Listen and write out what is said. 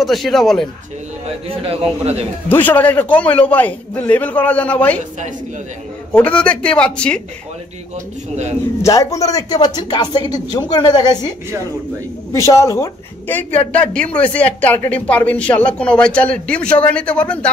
কত সেটা বলেন। 200 টাকা কম করা যাবে। 200 টাকা একটা কম হইলো ভাই, লেভেল করা যায় না ভাই? সাইজ কিলো দেখেন। ওটা তো দেখতেই পাচ্ছি। কোয়ালিটি কত সুন্দর। যাই হোক বন্ধুরা, দেখতে পাচ্ছেন, কাছ থেকে একটু জুম করে নিয়ে দেখাইছি। বিশাল হুড ভাই। বিশাল হুড। এই পেয়ারটা ডিম রয়েছে একটা, আরেকটা ডিম পারবে ইনশাল্লাহ। কোনো ভাই চাইলে ডিম সহকারে নিতে পারবেন। দাম।